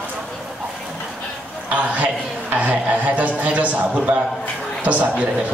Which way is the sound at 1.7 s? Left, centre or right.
Right.